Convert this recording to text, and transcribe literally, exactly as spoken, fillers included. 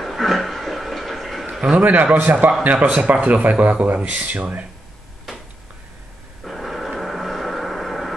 Secondo me nella prossima, nella prossima parte lo fai con la, con la missione.